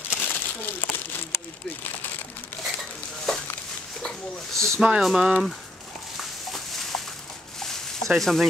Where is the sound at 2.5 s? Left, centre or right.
Left.